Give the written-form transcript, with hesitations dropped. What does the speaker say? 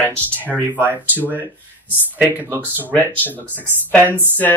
French terry vibe to it. It's thick, it looks rich, it looks expensive.